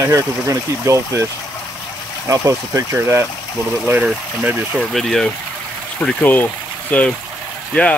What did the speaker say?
Here because we're going to keep goldfish. I'll post a picture of that a little bit later, or maybe a short video. It's pretty cool. So yeah,